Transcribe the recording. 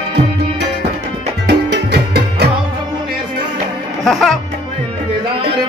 او زمونږ انتظار.